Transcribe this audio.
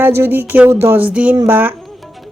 যদি কেউ 10 দিন বা